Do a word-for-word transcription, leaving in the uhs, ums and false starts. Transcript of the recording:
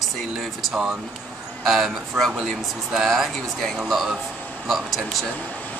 See Louis Vuitton. Um, Pharrell Williams was there. He was getting a lot of lot of attention.